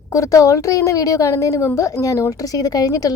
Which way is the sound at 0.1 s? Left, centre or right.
Left.